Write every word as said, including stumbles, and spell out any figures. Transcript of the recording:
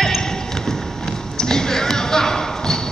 Defense, help out.